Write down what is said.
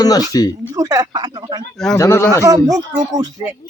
আসছি। জানাজা। বুক টুক উঠছে।